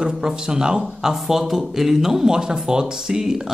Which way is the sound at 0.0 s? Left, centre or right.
Centre.